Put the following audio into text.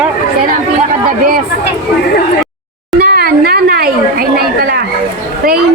Siya na ang pinaka-the best. Na, nanay. Ay, nay pala. Reyna.